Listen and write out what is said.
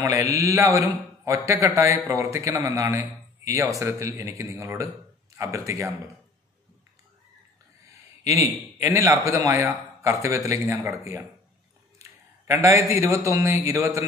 നമ്മളെല്ലാവരും ഒറ്റക്കെട്ടായി പ്രവർത്തിക്കണമെന്നാണ് ഈ അവസരത്തിൽ എനിക്ക് നിങ്ങളോട് അഭ്യർത്ഥിക്കാനുള്ളത്. ഇനി എന്നിൽ അർപ്പിതമായ കർത്തവ്യത്തിലേക്ക് ഞാൻ കടക്കുകയാണ്. 2021-22.